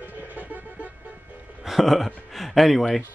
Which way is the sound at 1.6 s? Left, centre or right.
Centre.